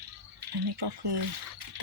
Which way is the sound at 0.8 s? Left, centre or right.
Right.